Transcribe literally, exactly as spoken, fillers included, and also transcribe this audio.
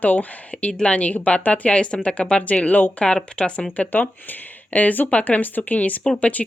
I dla nich batat. Ja jestem taka bardziej low carb, czasem keto. E, Zupa krem z cukinii z pulpecikiem.